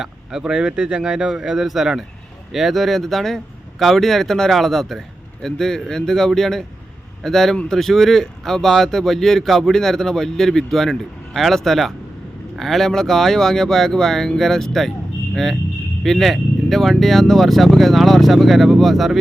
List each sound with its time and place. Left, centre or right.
0.0 s speech: centre
16.0 s speech: centre